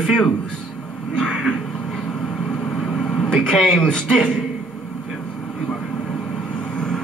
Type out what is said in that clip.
Refused. Became stiff.